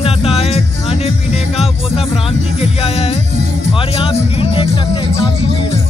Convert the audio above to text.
आता है खाने पीने का, वो सब राम जी के लिए आया है। और यहाँ भीड़ देख सकते हैं, काफी भीड़ है।